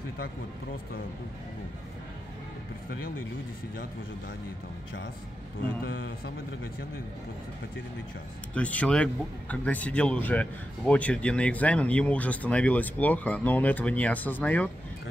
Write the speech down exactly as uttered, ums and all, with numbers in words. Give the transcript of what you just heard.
Так вот просто, ну, престарелые люди сидят в ожидании там час, то Мгм. Это самый драгоценный потерянный час. То есть человек, бу- когда сидел уже в очереди на экзамен, ему уже становилось плохо, но он этого не осознает.